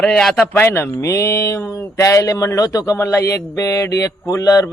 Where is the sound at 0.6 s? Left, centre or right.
Left.